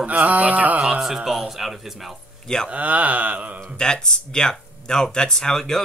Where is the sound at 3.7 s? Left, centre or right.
Centre.